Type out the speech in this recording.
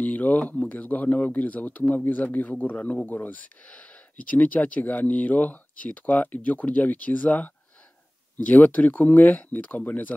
Mugezwaho n'ababwirizabutumwa bwiza bw'ivugurura n'ubugorozi. Iki ni cya kiganiro cyitwa Ibyo Kurya Bikiza. Ngewe turi kumwe nitwa Mboneza.